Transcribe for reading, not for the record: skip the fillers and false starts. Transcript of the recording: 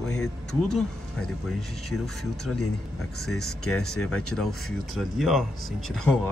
Correr tudo, aí depois a gente tira o filtro ali, né? Vai que você esquece, aí vai tirar o filtro ali, ó, sem tirar o